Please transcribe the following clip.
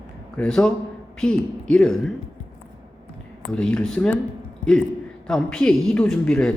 그래서 P1은 여기다 2를 쓰면 1. 다음 P의 2도 준비를 해.